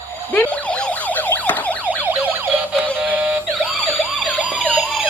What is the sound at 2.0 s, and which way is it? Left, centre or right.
Emergency vehicle, right.